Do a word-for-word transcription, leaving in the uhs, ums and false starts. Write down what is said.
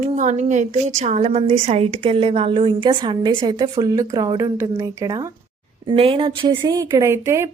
Morning అయితే చాలామంది సైట్కి వెళ్ళే వాళ్ళు, ఇంకా సండేస్ అయితే ఫుల్ క్రౌడ్ ఉంటుంది ఇక్కడ. నేను వచ్చేసి ఇక్కడైతే.